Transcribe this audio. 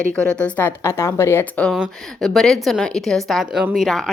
करत असतात. आता बरेच जण इथे असतात. मीरा.